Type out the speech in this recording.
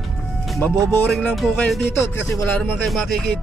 Maboboring lang po kayo dito kasi wala naman kayo makikita.